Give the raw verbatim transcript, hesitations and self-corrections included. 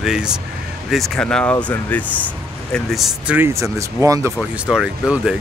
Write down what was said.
These, these canals and this and these streets and this wonderful historic building.